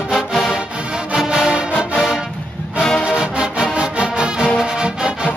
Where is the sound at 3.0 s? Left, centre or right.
Centre.